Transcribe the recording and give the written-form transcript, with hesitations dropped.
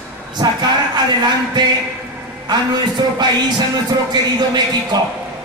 Sacar adelante a nuestro país, a nuestro querido México.